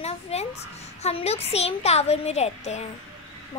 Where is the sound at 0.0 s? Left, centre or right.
Centre.